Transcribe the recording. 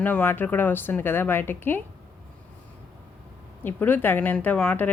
Water కూడా వస్తుంది కదా బయటకి. ఇప్పుడు తగినంత వాటర్.